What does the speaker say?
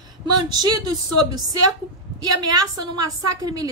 Mantidos sob o cerco e ameaça no massacre militar.